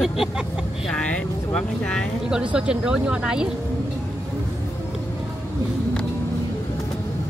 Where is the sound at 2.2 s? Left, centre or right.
Centre.